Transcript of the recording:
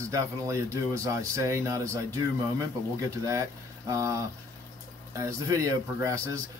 Is definitely a do as I say, not as I do moment, but we'll get to that as the video progresses.